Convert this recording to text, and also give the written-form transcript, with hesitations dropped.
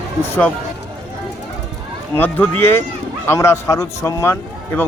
উৎসব মধ্য দিয়ে আমরা শারদ সম্মান এবং।